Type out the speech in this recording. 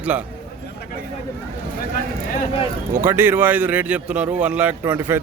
ఇట్లా 1.25 రేట్ చెప్తున్నారు, 1,25.